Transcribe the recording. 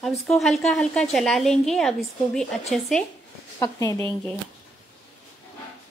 अब इसको हल्का हल्का चला लेंगे। अब इसको भी अच्छे से पकने देंगे।